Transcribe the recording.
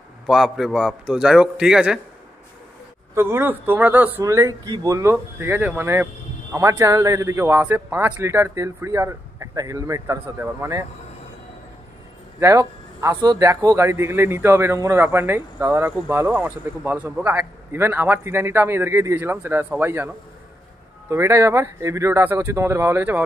বাপ রে বাপ। তো যাই হোক, ঠিক আছে। তো গুরু তোমরা তো শুনলেই কি বললো, ঠিক আছে? মানে আমার চ্যানেল থেকে যদি কেউ আসে 5 লিটার তেল ফ্রি আর একটা হেলমেট তার সাথে আবার। মানে যাই হোক, আসো দেখো, গাড়ি দেখলে নিতে হবে এরকম কোনো ব্যাপার নেই। দাদারা খুব ভালো, আমার সাথে খুব ভালো সম্পর্ক। ইভেন আমার 390টা আমি এদেরকেই দিয়েছিলাম, সেটা সবাই জানো। তো এটাই ব্যাপার। এই ভিডিওটা আশা করছি তোমাদের ভালো লেগেছে। ভালো।